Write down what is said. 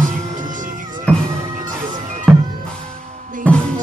네,